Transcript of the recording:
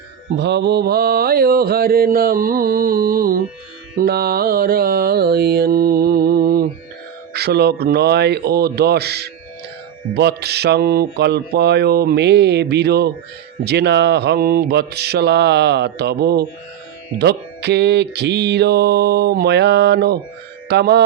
ভবভয়হরণম নারায়ণ। শ্লোক 9 ও 10। বৎসংকল্পয় মে বীর জেনাহং বৎসলা তব দক্ষে ক্ষীরময়ান কামা।